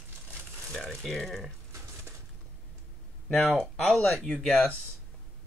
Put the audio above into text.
Get out of here. Now, I'll let you guess.